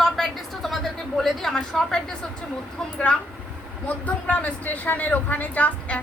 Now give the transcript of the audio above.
Shop অ্যাড্রেসটা তোমাদেরকে বলে দিই। আমার শপ অ্যাড্রেস হচ্ছে মধ্যমগ্রাম স্টেশনের ওখানে জাস্ট।